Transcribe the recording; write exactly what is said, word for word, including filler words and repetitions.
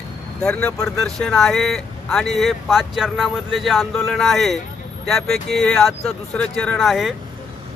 धरणं प्रदर्शन आहे आणि हे पाच चरणामधले जे आंदोलन आहे, त्यापैकी हे आजचं दुसरं चरण आहे.